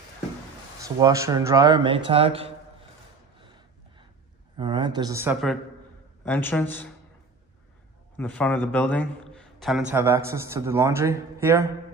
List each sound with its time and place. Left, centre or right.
0.7 s a man's voice: centre
4.6 s a man's voice: centre
8.2 s a man's voice: centre